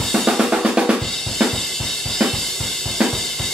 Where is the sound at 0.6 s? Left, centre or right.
Centre.